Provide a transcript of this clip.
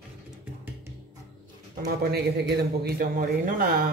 Vamos a poner que se quede un poquito moreno la